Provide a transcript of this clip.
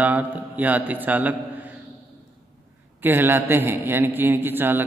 पदार्थ या अतिचालक कहलाते हैं, यानी कि इनकी चालक।